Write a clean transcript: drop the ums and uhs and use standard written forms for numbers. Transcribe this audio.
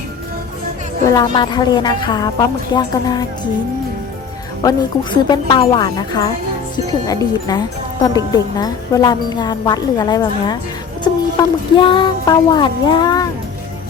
เวลามาทะเลนะคะปลาหมึกย่างก็น่ากิน วันนี้กุ๊กซื้อเป็นปลาหวานนะคะ คิดถึงอดีตนะ ตอนเด็กๆนะ เวลามีงานวัดหรืออะไรแบบเนี้ยก็จะมีปลาหมึกย่างปลาหวานย่าง